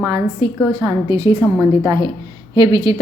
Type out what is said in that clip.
मानसिक शांतीशी संबंधित आहे. हे विचित्र.